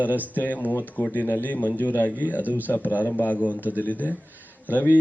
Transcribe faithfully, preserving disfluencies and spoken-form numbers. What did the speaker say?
ರಸ್ತೆ ಮೂವತ್ತು ಕೋಟಿನಲ್ಲಿ ಮಂಜೂರಾಗಿ ಅದು ಸಹ ಪ್ರಾರಂಭ ಆಗುವಂಥದ್ದಿದೆ. ರವಿ.